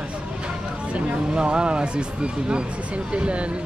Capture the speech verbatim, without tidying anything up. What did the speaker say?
No, ananas is too, too No, si sente il,